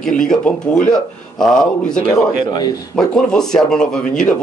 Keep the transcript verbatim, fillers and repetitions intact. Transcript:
Que liga Pampulha ao Luiz Queiroz. Queiroz. Mas quando você abre uma nova avenida,